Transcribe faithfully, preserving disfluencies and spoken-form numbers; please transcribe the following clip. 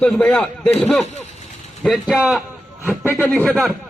भैया देशमुख यांच्या हत्येच्या निषेधार्थ.